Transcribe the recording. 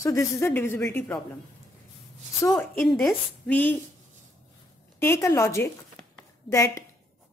So this is a divisibility problem. So in this we take a logic that